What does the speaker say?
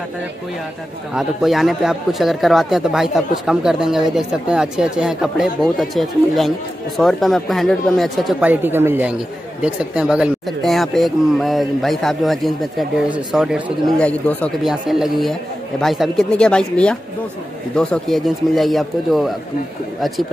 आता है, जब कोई आता है तो कम। हाँ, तो कोई आने पे आप कुछ अगर करवाते हैं तो भाई साहब कुछ कम कर देंगे। वे देख सकते हैं अच्छे अच्छे हैं कपड़े, बहुत अच्छे अच्छे मिल जाएंगे। तो 100 रुपये में आपको 100 रुपये में अच्छे अच्छे क्वालिटी के मिल जाएंगे। देख सकते हैं बगल में सकते हैं यहाँ पे एक भाई साहब जो है जीन्स बेच रहे हैं, 150 150 की मिल जाएगी, 200 की भी यहाँ सेल लगी हुई है। ये भाई साहब कितने की है भाई भैया? 200 की ये जीन्स मिल जाएगी आपको, जो अच्छी।